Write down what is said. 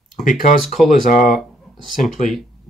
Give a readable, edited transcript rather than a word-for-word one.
Because colours are simply